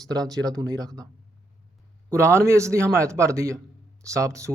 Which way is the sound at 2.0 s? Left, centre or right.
Centre.